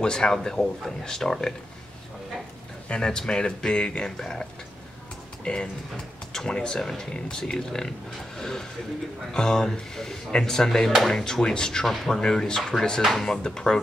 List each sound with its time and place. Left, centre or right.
0.0 s speech: centre
2.9 s speech: centre